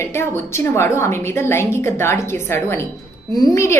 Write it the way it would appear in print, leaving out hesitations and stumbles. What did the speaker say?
అంటే ఆ వచ్చిన వాడు ఆమె మీద లైంగిక దాడి చేశాడు అని. ఇమ్మీడియట్.